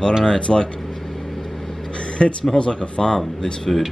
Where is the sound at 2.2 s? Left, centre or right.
Left.